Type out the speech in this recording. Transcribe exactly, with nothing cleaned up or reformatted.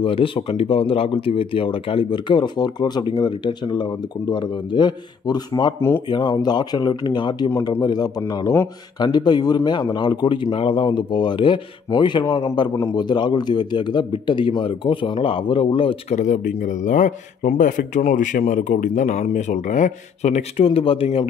So கண்டிப்பாக வந்து ராகுல் திவேத்தியாவோட கேலிபருக்கு ஒரு ஃபோர் க்ரோர்ஸ் அப்படிங்கிற ரிட்டன்ஷனில் வந்து கொண்டு வரது வந்து ஒரு ஸ்மார்ட் மூவ். ஏன்னா வந்து ஆப்ஷனில் விட்டு நீங்கள் ஆர்டிஎம் பண்ணுற மாதிரி எதாவது பண்ணாலும் கண்டிப்பாக இவருமே அந்த நாலு கோடிக்கு மேலே தான் வந்து போவார். மோஹித் சர்மாவை கம்பேர் பண்ணும்போது ராகுல் திவேத்தியாவுக்கு தான் பிட் அதிகமாக இருக்கும். ஸோ அதனால் அவரை உள்ளே வச்சுக்கிறது அப்படிங்கிறது தான் ரொம்ப எஃபெக்டிவான ஒரு விஷயமா இருக்கும் அப்படின்னு தான் நானுமே சொல்கிறேன். ஸோ நெக்ஸ்ட்டு வந்து பார்த்தீங்க.